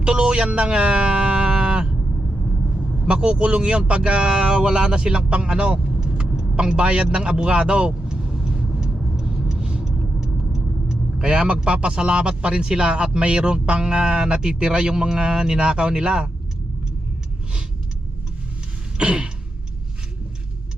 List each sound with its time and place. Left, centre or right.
0.0 s speech: right
3.1 s speech: right
8.1 s vehicle: right
13.1 s speech: right
18.9 s speech: right